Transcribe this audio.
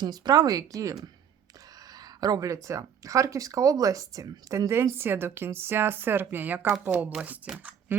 Справи, які робляться. Харківська область, тенденція до кінця серпня, яка по області?